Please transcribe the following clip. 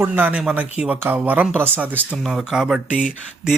మనకి ఒక వరం ప్రసాదిస్తున్నారు. కాబట్టి.